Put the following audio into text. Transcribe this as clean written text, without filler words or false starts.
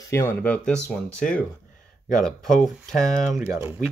Feeling about this one too. We got a Potown, we got a